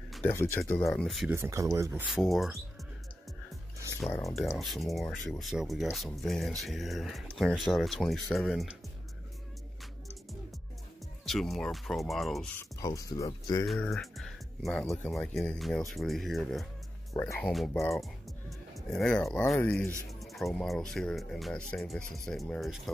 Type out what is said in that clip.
Definitely checked those out in a few different colorways before. Slide on down some more, see what's up. We got some Vans here. Clearance out at 27. Two more Pro models posted up there. Not looking like anything else really here to write home about. And I got a lot of these Pro models here in that St. Vincent St. Mary's.